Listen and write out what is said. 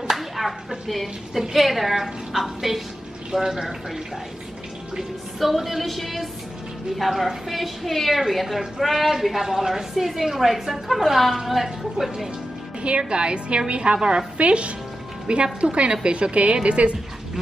We are putting together a fish burger for you guys. It's gonna be so delicious. We have our fish here, we have our bread, we have all our seasoning right. So come along, let's cook with me. Here guys, here we have our fish. We have two kind of fish, okay? This is